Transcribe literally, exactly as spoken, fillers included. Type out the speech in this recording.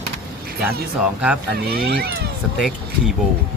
จานที่ สอง ครับ อันนี้สเต็กทีโบน